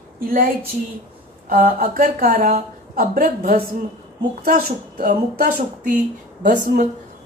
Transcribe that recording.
इलायची, अकरकारा, अब्रक भस्म, मुक्ता शुक्ति भस्म।